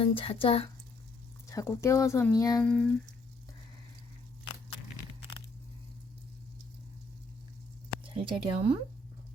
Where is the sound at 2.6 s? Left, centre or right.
Centre.